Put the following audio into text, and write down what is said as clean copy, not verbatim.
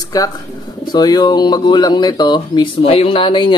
Cock. So yung magulang nito mismo ay yung nanay niya.